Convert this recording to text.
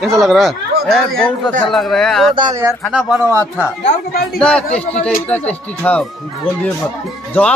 कैसा लग रहा है? बहुत अच्छा लग रहा है। आज यार खाना बना हुआ था, इतना टेस्टी था, इतना टेस्टी था, बोलिए मत। जवाब।